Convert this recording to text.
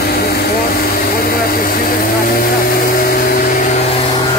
Nos pontos onde não é possível entrar com o trator.